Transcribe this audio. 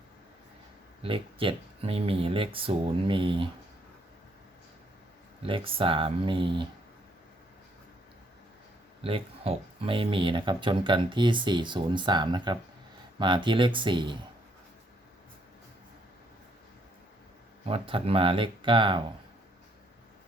เลข7ไม่มีเลข0มี เลข3มี เลข6ไม่มีนะครับ ชนกันที่403นะครับ มาที่เลข4งวดถัดมาเลข9